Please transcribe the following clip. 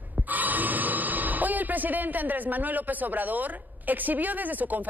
Hoy el presidente Andrés Manuel López Obrador exhibió desde su conferencia.